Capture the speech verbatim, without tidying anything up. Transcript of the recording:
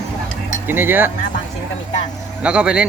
กินเยอะ นะบางชิ้นก็มีก้าง ๆแล้วก็ไปเล่น